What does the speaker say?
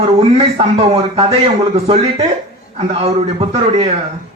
ஒரு உண்மை சம்பவம், ஒரு கதையை உங்களுக்கு சொல்லிட்டு அந்த அவருடைய புத்தருடைய.